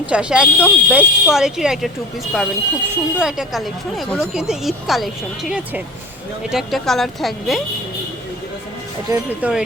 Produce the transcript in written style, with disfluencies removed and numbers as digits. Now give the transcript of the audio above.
একদম বেস্ট কোয়ালিটির একটা টু পিস পাবেন, খুব সুন্দর একটা কালেকশন। এগুলো কিন্তু ঈদ কালেকশন, ঠিক আছে? এটা একটা কালার থাকবে, এটার ভিতর।